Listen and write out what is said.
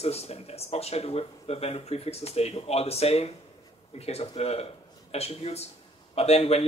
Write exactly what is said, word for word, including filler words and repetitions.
Then there's box shadow with the vendor prefixes. They look all the same in case of the attributes. But then when you